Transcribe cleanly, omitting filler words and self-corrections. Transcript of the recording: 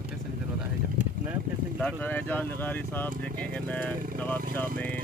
پئسن جي ضرورت آهي ڇا؟ ڊاڪٽر اعجاز لغاري صاحب جيڪي هن نوابشاهه ۾.